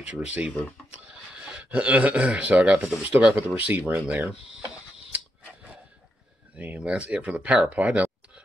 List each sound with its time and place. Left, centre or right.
0.0 s a man's voice: right
6.5 s speech: right